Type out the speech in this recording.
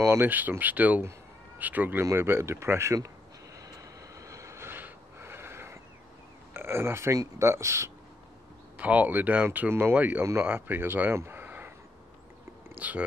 Honest, I'm still struggling with a bit of depression. And I think that's partly down to my weight. I'm not happy as I am. So.